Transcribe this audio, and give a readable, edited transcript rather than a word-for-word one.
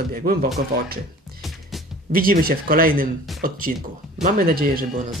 Sobie głęboko w oczy. Widzimy się w kolejnym odcinku. Mamy nadzieję, że był on.